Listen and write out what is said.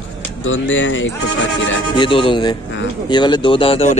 दोंदे हैं, एक पक्का खीरा है। ये दो दोंदे हैं। हाँ। ये वाले दो दांत हैं और।